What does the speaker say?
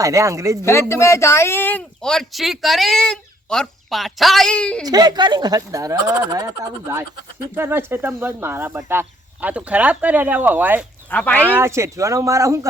અરે અંગ્રેજ. खेत में जाइंग और छी करिंग और पाछा आइंग। છે કરી હત દારા રહ્યા તારું જાય શી કરવા છે તમ બસ મારા બટા આ તો ખરાબ કરે રે હવાય. આ ભાઈ. આ શેઠિયાનો મારા શું.